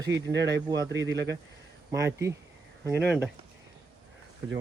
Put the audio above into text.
ഷീറ്റിന്റെ ഇടയിൽ പോകാത്ത രീതിയിലൊക്കെ മാറ്റി അങ്ങനെ വേണ്ടേ. അപ്പോൾ.